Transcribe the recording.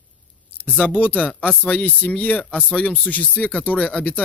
Забота о своей семье, о своем существе, которое обитает.